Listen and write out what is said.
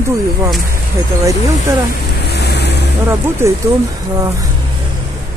Рекомендую вам этого риэлтора. Работает он.